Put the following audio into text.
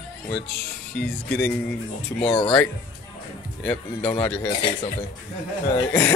Which he's getting tomorrow, right? Yep, don't nod your head, say something. All right.